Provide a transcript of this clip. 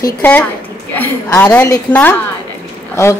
ठीक है? हाँ, ठीक है। आ रहा है लिखना? हाँ, आ रहा है लिखना।